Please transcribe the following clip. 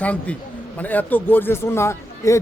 শান্তি, মানে এত গর্জিয়াস ওড়না। এই।